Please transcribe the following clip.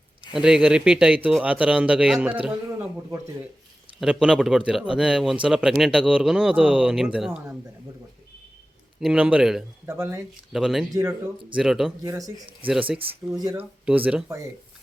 ಅಂದರೆ ಈಗ ರಿಪೀಟ್ ಆಯಿತು ಆ ಥರ ಅಂದಾಗ ಏನು ಮಾಡ್ತೀರಾ? ಬಂದರೂ ನಾವು ಬಿಟ್ಕೊಡ್ತೀವಿ. ಅಂದರೆ ಪುನಃ ಬಿಟ್ಕೊಡ್ತೀರಾ? ಅದೇ ಒಂದು ಸಲ ಪ್ರೆಗ್ನೆಂಟ್ ಆಗೋವರೆಗೂ ಅದು ನಿಮ್ಮದೇನೆ? ಹಾಂ, ನಮ್ದೇನೆ, ಬಿಟ್ಕೊಡ್ತೀವಿ. ನಿಮ್ಮ ನಂಬರ್ ಹೇಳಿ. 99 99 02 02 06 06 20 20 58.